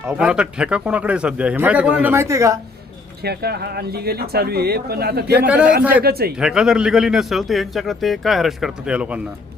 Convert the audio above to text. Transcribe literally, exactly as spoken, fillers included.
अहो, पण आता ठेका कोणाकडे आहे सध्या हे माहिती आहे का ठेका कोणाला तुम्हाला? माहिती आहे का? ठेका हा अनलिगली चालू आहे, पण आता ते म्हणतात ठेका नाही साहेब. आमच्याकच आहे. ठेका जर लिगली नसेल तर यांच्याकडे ते काय हॅरेस करतात या लोकांना?